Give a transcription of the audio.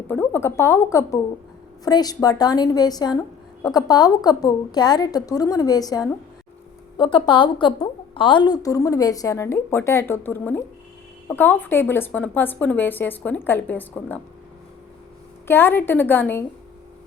ఇప్పుడు ఒక పావు కప్పు ఫ్రెష్ బఠానీని వేసాను, ఒక పావు కప్పు క్యారెట్ తురుమును వేసాను, ఒక పావు కప్పు ఆలు తురుమును వేసానండి, పొటాటో తురుముని. ఒక half table spoon పసుపును వేసేసుకొని కలిపేసుకుందాం. క్యారెట్ను కానీ